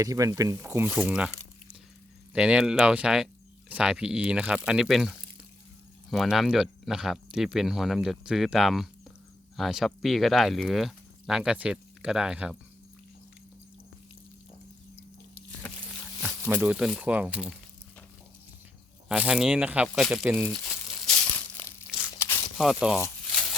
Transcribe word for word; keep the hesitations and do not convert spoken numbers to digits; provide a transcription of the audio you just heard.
ที่มันเป็นคลุมถุงนะ แต่เนี้ยเราใช้สาย พี อี นะครับ อันนี้เป็น หัวน้ำหยดนะครับ ที่เป็นหัวน้ำหยดซื้อตาม Shopee ก็ได้หรือร้านเกษตรก็ได้ครับ มาดูต้นขั้วของมัน ทางนี้นะครับก็จะเป็น ท่อต่อ